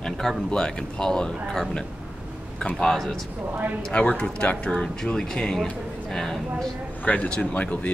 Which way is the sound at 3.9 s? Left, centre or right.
Left.